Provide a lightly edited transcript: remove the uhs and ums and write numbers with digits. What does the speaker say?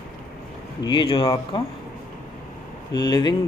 ये जो है आपका लिविंग।